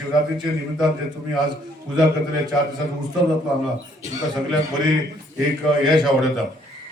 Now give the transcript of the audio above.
शिवरात्रीच्या निमित्तान जे तुम्ही आज पुजा करतले, 4 दिसांचो उत्सव जातलो हांगा, तुमकां सगल्यांक बरी एक यश आवडटा.